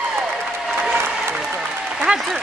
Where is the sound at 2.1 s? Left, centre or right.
Right.